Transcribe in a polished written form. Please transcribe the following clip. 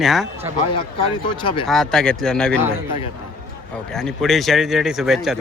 हा. हा एक्का आणि तो छब्या. हा आता घेतला नवीन बैल. आता घेतला. ओके, आणि पुढे शर्यतीसाठी शुभेच्छा.